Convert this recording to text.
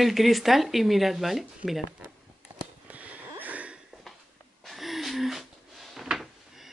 El cristal y mirad, ¿vale? Mirad.